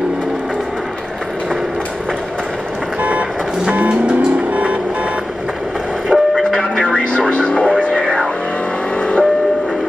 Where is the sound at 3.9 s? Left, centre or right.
Centre.